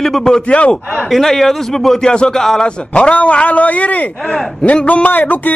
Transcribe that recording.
Libabootiyaw ina iyaad usbabootiyaaso ka aalasa. Horaan waxaa loo yidhi nin dhumay dhukii.